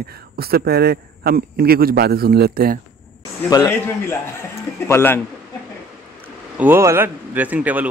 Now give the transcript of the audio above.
उससे पहले हम इनकी कुछ बातें सुन लेते हैं। ये दहेज में मिला है। पलंग, वो वाला ड्रेसिंग टेबल।